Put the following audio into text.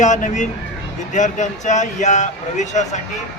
या नवीन विद्यार्थ्यांच्या या प्रवेशासाठी.